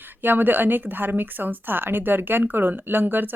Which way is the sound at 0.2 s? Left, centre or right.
Right.